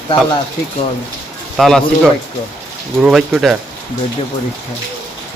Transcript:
তালা শিকল। তালা শিকল। গুরু বাক্যটা। ধৈর্য পরীক্ষা।